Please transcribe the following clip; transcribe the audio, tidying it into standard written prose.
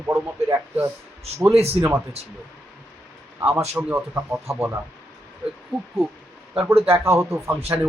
বড় মাপের অ্যাক্টর শোলে সিনেমাতে ছিল, আমার সঙ্গে অতটা কথা বলা খুব খুব। তারপরে দেখা হতো ফাংশানে।